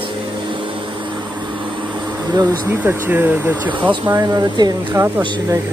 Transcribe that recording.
Ik wil dus niet dat je gasmaaier naar de tering gaat als je in één keer.